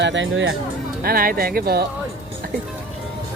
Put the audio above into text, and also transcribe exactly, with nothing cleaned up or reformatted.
Wala tayong duya. Nanay, thank you po.